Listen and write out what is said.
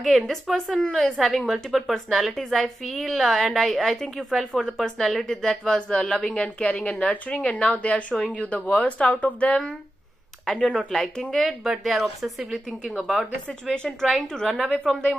Again, this person is having multiple personalities, I feel, and I think you fell for the personality that was loving and caring and nurturing, and now they are showing you the worst out of them, and you're not liking it, but they are obsessively thinking about this situation, trying to run away from the